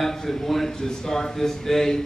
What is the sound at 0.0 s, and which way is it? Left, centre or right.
A man's voice, centre.